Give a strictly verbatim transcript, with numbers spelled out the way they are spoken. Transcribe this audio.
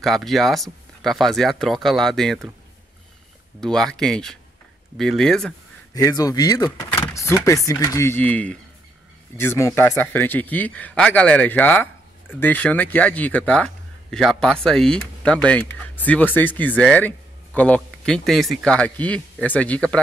Cabo de aço para fazer a troca lá dentro do ar quente. Beleza? Resolvido. Super simples de, de desmontar essa frente aqui. Ah, galera, já deixando aqui a dica, tá? Já passa aí também. Se vocês quiserem, coloque, quem tem esse carro aqui, essa dica para